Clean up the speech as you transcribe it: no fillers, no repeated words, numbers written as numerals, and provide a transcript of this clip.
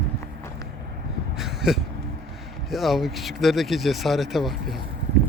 Ya bu küçüklerdeki cesarete bak ya.